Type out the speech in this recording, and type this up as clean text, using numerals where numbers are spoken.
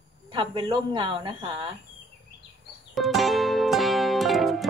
ทำเป็นร่มเงานะคะ